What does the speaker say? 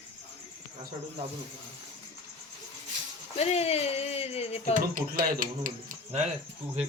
या साईडून दाबू नको. अरे रे रे रे रे. तिकडून फुटला आहे तो म्हणून बोललो. नाही नाही, तू हे.